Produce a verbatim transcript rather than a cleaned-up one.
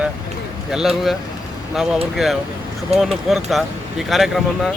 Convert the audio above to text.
ಎಲ್ಲರೂ ನಾವು ಅವ್ರಿಗೆ ಶುಭವನ್ನು ಕೋರ್ತಾ ಈ ಕಾರ್ಯಕ್ರಮವನ್ನು.